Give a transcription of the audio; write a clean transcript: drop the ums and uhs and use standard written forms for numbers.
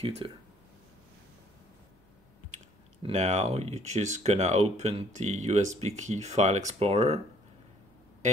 Computer. Now you're just gonna open the USB key file explorer.